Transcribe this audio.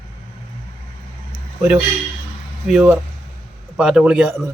ഒരു വ്യൂവർ പാറ്റ ഗുളിക.